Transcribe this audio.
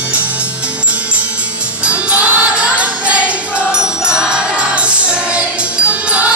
I'm not unfaithful, but I say. I'm not.